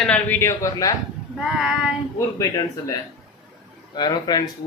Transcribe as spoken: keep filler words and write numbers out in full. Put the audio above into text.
நாள் வீடியோக்கு வரல. பாய். ஊருக்கு போயிட்டோன்னு சொல்லு. வரோம் ஃப்ரெண்ட்ஸ்.